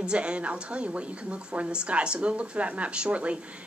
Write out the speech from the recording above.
And I'll tell you what you can look for in the sky. So go look for that map shortly.